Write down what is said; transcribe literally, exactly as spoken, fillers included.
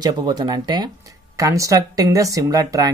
చెప్పబోతున్నా అంటే constructing the similar triangle.